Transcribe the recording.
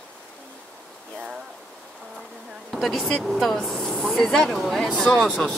リセットせざるを得ない。そうそう。